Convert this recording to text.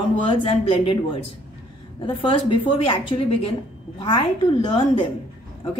Words and blended words. Now the first, before we actually begin, why to learn them? Okay.